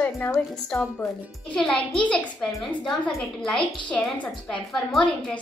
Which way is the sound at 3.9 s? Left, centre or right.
Left.